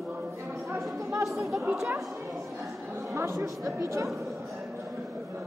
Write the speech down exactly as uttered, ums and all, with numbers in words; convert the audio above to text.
Kasiu, to masz coś do picia? Masz już do picia?